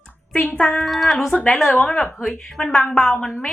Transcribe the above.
จริงจ้า รู้สึกได้เลยว่ามันแบบเฮ้ยมันบางเบามันไม่